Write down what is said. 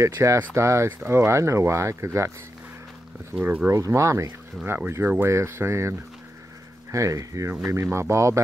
Get chastised? Oh, I know why, because that's little girl's mommy. So that was your way of saying, hey, you don't give me my ball back.